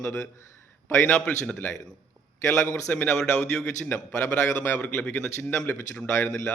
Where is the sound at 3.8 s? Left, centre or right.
Left.